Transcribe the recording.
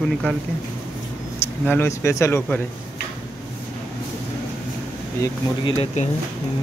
निकाल के निकालो, स्पेशल ऑफर है। एक मुर्गी लेते हैं।